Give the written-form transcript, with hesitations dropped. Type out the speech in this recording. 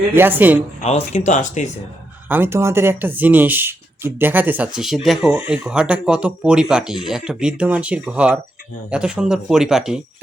ইয়াসিন, আওয়াজ কিন্তু আসতেইছে। আমি তোমাদের একটা জিনিস দেখাতে চাচ্ছি। সে দেখো এই ঘরটা কত পরিপাটি, একটা বৃদ্ধ মানুষের ঘর, এত সুন্দর পরিপাটি।